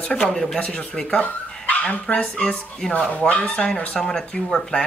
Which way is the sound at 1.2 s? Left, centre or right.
Left.